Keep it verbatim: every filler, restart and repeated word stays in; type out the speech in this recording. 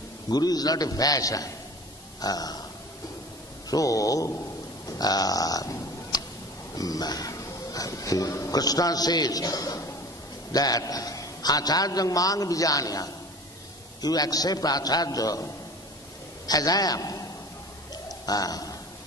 Guru is not a fashion. Uh, so, uh, Krishna says that Acharya Mang Vijanya, you accept Acharya as I am. Uh,